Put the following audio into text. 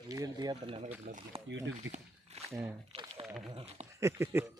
వీడియోలు తీయద్దు యూట్యూబ్.